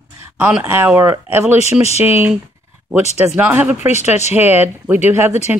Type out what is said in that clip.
On our Evolution machine, which does not have a pre-stretch head, we do have the 10